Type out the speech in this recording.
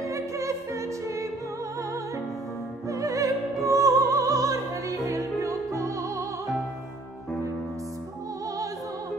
Che feci mai, e pure il mio cor, sposo.